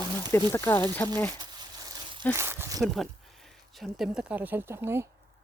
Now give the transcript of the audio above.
เต็มตะกร้าแล้วจะทำไง ฮะเพื่อนๆ ฉันเต็มตะกร้าแล้วฉันจะทำไง